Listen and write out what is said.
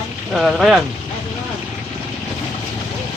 Ayan.